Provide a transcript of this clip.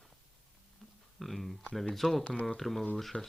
Навіть золото ми отримали лише.